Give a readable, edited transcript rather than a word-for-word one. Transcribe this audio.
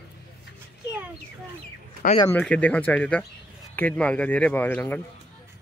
अहिले हाम्रो खेत देखाउँछ अहिले त। खेतमा हल्का धेरै भयो जङ्गल।